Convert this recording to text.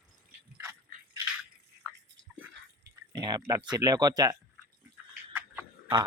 นี่ครับดัดเสร็จแล้วก็จะ